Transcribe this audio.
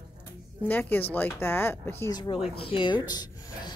Neck is like that, but he's really cute.